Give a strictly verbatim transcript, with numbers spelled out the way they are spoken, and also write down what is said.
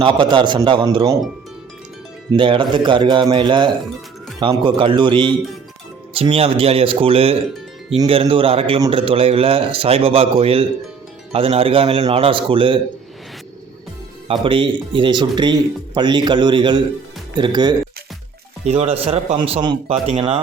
நாற்பத்தாறு சென்டாக வந்துடும். இந்த இடத்துக்கு அருகாமையில் ராம்கோ கல்லூரி, சின்மயா வித்யாலயா ஸ்கூலு, இங்கேருந்து ஒரு அரை கிலோமீட்டர் தொலைவில் சாய்பாபா கோயில், அதன் அருகாமையில் நாடார் ஸ்கூலு, அப்படி இதை சுற்றி பள்ளி கல்லூரிகள் இருக்குது. இதோட சிறப்பு அம்சம் பார்த்திங்கன்னா.